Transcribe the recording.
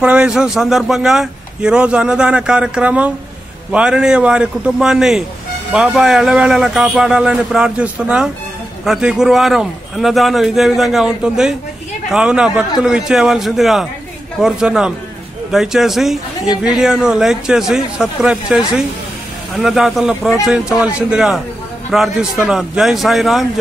ప్రవేశం సందర్భంగా ఈరోజు అన్నదాన కార్యక్రమం. వారిని వారి కుటుంబాన్ని బాబా ఎల్లవేళలా కాపాడాలని ప్రార్థిస్తున్నాం. ప్రతి గురువారం అన్నదానం ఇదే విధంగా ఉంటుంది. కావున భక్తులు విచ్చేయవలసిందిగా కోరుతున్నాం. దయచేసి ఈ వీడియోను లైక్ చేసి సబ్స్క్రైబ్ చేసి అన్నదాతలను ప్రోత్సహించవలసిందిగా ప్రార్థిస్తున్నాం. జై సాయిరాం.